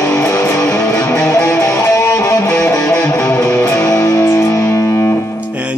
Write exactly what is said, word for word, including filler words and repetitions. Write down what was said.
And